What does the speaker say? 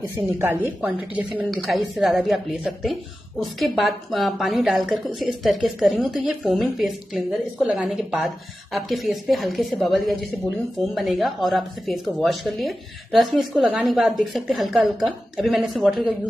इसे निकालिए। क्वांटिटी जैसे मैंने दिखाई इससे ज्यादा भी आप ले सकते हैं। उसके बाद पानी डाल करके उसे इस तरीके से करेंगे तो ये foaming face cleanser, इसको लगाने के बाद आपके फेस पे हल्के से बबल या जिसे बोलेंगे फोम बनेगा और आप इसे फेस को वॉश कर लिए। प्लस में इसको लगाने के बाद देख सकते हैं हल्का हल्का, अभी मैंने इसे वाटर का यूज।